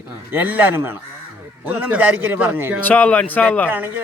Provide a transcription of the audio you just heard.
എല്ലാവരും വേണം. ഒന്നും വിചാരിക്കരുത് പറഞ്ഞേ. ഇൻഷാ അല്ലാ, ഇൻഷാ അല്ലാ. തെറ്റാണെങ്കിൽ.